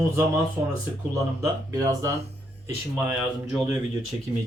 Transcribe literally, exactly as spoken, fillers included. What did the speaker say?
Zaman sonrası kullanımda birazdan eşim bana yardımcı oluyor video çekimi.